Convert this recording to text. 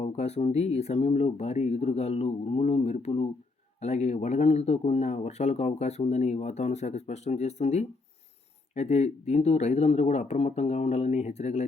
అవకాశం ఉంది. ఈ సమయంలో భారీ ఎదురుగాలులు, ఉరుములు, మెరుపులు, అలాగే వడగండ్లతో కూడిన వర్షాలకు అవకాశం ఉందని వాతావరణ శాఖ స్పష్టం చేస్తుంది. అయితే దీంతో రైతులందరూ కూడా అప్రమత్తంగా ఉండాలని హెచ్చరికలు.